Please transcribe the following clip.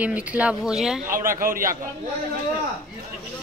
ये मिथिला भोज है।